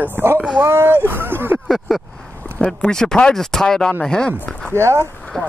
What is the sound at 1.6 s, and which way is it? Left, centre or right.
Speech, centre.